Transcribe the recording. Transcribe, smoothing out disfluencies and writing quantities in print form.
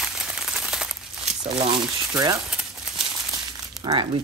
It's a long strip. All right, we've